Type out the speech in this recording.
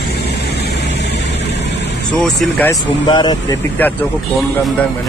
So silo guys, Sombar traffic dé ajjoko kom gamdang mane.